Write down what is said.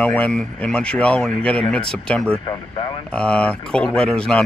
When in Montreal, when you get in mid-September, cold weather is not